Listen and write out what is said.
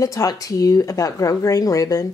To talk to you about grosgrain ribbon.